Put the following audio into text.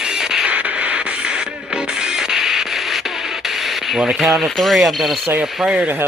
Well, on the count of three, I'm going to say a prayer to help.